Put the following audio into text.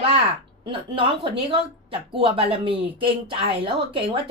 ว่าน้องคนนี้ก็จะกลัวบารมีเกรงใจแล้วก็เกรงว่า